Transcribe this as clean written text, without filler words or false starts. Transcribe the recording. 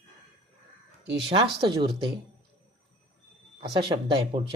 ईशास्त जुर्ते असा शब्द आहे पुढच्या.